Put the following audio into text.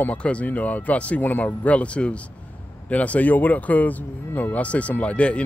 My cousin, you know, if I see one of my relatives, then I say, yo, what up, cuz? You know, I say something like that. You